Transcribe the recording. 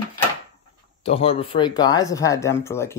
The Harbor Freight guys, I've had them for like a